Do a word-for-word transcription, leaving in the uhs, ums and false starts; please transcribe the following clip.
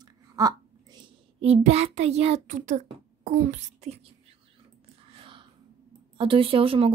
А, ребята, я тут таком стыке. А то есть я уже могу.